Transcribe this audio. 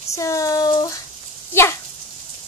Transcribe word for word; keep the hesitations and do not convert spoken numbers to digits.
So, yeah.